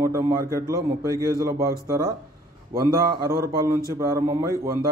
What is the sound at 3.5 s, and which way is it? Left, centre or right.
A man's voice, centre.